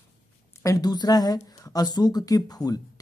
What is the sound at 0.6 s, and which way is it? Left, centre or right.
Speech, left.